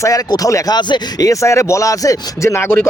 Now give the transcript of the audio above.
SIR কোথাও লেখা আছে, এসআইআর বলা আছে যে নাগরিক।